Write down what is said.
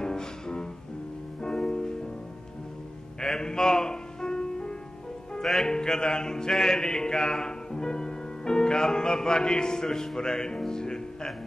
E mo tecca d'Angelica che mi fa chisto sfregio.